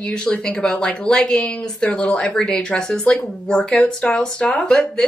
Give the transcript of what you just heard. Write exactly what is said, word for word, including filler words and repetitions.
Usually think about like leggings, their little everyday dresses, like workout style stuff. But this